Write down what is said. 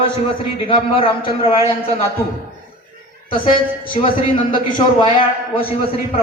शिवश्री दिगंबर रामचंद्र वायाळ यांचा नातू, तसेच शिवश्री नंदकिशोर वायाळ व शिवश्री.